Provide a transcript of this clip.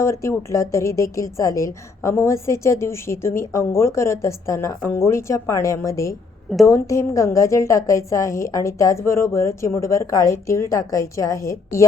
वरती उठला तरी देखील चालेल. अमावस्येच्या दिवशी तुम्ही अंघोळ करत असताना अंघोळीच्या पाण्यामध्ये 2 थेंब गंगाजल टाकायचं आहे आणि त्याचबरोबर चिमूटभर काळे तीळ टाकायचे आहेत.